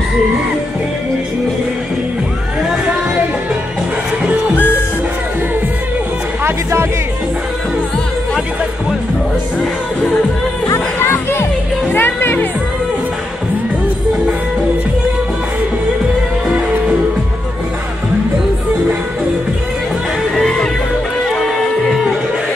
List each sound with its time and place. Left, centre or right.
4.6 s music: left
6.4 s music: right
10.7 s music: left
11.9 s speech: left
20.3 s music: centre